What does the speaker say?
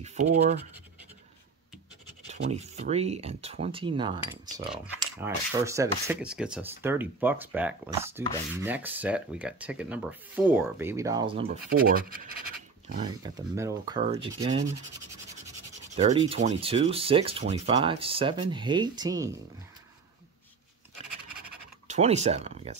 4, 23, and 29. So, all right, first set of tickets gets us 30 bucks back. Let's do the next set. We got ticket number 4, Babydolls number 4. All right, got the Metal Courage again. 30, 22, 6, 25, 7, 18. 27. We got